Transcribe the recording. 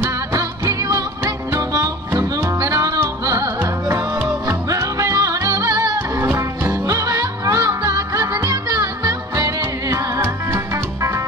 My donkey won't fit no more, so moving on over. Moving on over. Moving on over, 'cause the new dog's moving in.